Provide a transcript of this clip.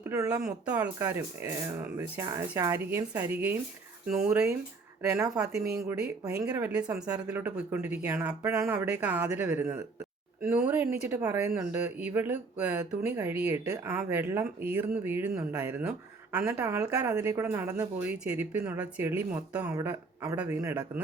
ഗ്രൂപ്പിലുള്ള മൊത്തം ആൾക്കാരും ശാരികയും സരികയും നൂറയും റെന ഫാത്തിമയും കൂടി ഭയങ്കര വലിയ സംസാരത്തിലോട്ട് പോയിക്കൊണ്ടിരിക്കുകയാണ്. അപ്പോഴാണ് അവിടേക്ക് ആദില വരുന്നത്. നൂറ എണ്ണിച്ചിട്ട് പറയുന്നുണ്ട്, ഇവള് തുണി കഴുകിയിട്ട് ആ വെള്ളം ഈർന്ന് വീഴുന്നുണ്ടായിരുന്നു. എന്നിട്ട് ആൾക്കാർ അതിലേക്കൂടെ നടന്നു പോയി ചെരുപ്പിൽ നിന്നുള്ള ചെളി മൊത്തം അവിടെ വീണ് കിടക്കുന്നു.